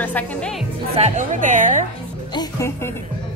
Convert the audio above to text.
Our second date. We sat over there.